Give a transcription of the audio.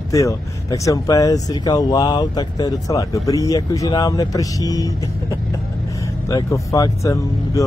Tyjo, tak jsem úplně si říkal, wow, tak to je docela dobrý, jakože nám neprší. To jako fakt jsem do